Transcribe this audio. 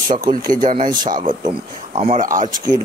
সকলকে জানাই স্বাগতম। আমার আজকের